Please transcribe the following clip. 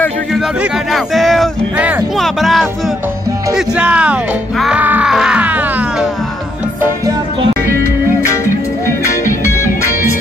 Beijo de novo no canal. Com Deus. Um abraço e tchau. Ah!